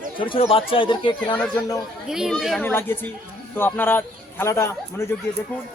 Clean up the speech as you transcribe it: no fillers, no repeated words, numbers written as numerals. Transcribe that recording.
ছোট ছোট বাচ্চা, এদেরকে খেলানোর জন্য লাইনে লাগিয়েছি। তো আপনারা খেলাটা মনোযোগ দিয়ে দেখুন।